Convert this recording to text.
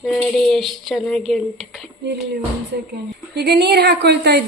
ನೋಡಿ ಎಷ್ಟು ಚೆನ್ನಾಗಿ ಉಂಟು. ಇರ್ಲಿ, ಒಂದ್ ಸೆಕೆಂಡ್. ಈಗ ನೀರು ಹಾಕೊಳ್ತಾ.